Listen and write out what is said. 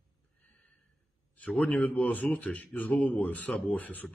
Сьогодні відбулася зустріч із головою САБ Офісу.